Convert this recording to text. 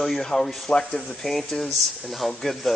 Show you how reflective the paint is and how good the